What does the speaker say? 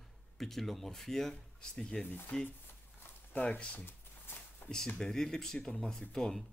Ποικιλομορφία στη γενική τάξη. Η συμπερίληψη των μαθητών.